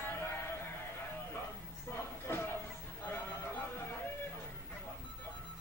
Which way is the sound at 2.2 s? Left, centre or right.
Left.